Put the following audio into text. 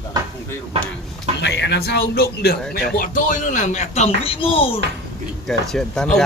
Không thấy đụng hàng. Mẹ làm sao ông đụng được? Mẹ bọn tôi nó là mẹ tầm vĩ mô. Kể chuyện tán gái.